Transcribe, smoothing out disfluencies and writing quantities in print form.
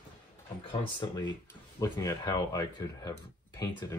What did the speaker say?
I'm constantly looking at how I could have painted an